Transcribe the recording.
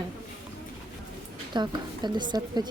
Так, 55.